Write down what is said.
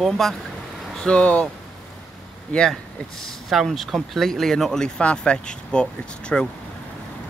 Phone back. So yeah, it sounds completely and utterly far-fetched, but it's true.